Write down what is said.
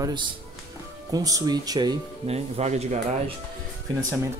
Com suíte aí, né? Vaga de garagem, financiamento.